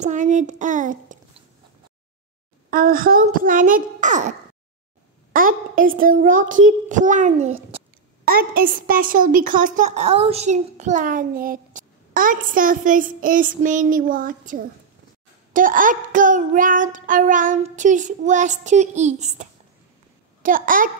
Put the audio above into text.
Planet Earth. Our home planet Earth. Earth is the rocky planet. Earth is special because the ocean planet. Earth's surface is mainly water. The Earth goes round around to west to east. The Earth